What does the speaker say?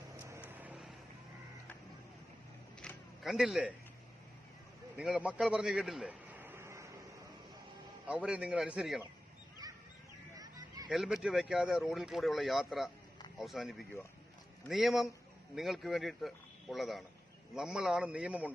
കണ്ടില്ലേ? നിങ്ങളുടെ മക്കൾ പറഞ്ഞു കേട്ടില്ലേ? അവരെ നിങ്ങൾ അനുസരിക്കണം. ഹെൽമെറ്റ് വയ്ക്കാതെ റോഡിൽ കൂടെയുള്ള യാത്ര അവസാനിപ്പിക്കുക. നിയമം നിങ്ങൾക്ക് വേണ്ടിയിട്ട് ഉള്ളതാണ്. നമ്മളാണ് നിയമം.